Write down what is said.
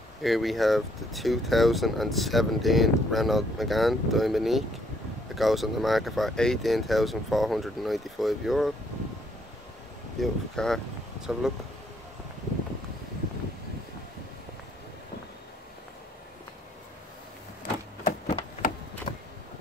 Here we have the 2017 Renault Megane Dynamique. It goes on the market for €18,495. Beautiful car. Let's have a look.